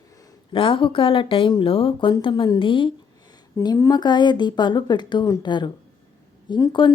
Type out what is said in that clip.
రాహుకాల టైంలో కొంతమంది నిమ్మకాయ దీపాలు పెడుతూ ఉంటారు.